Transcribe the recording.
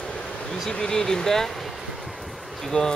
21일인데 지금.